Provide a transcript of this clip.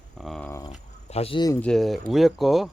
다시 이제 위에 거.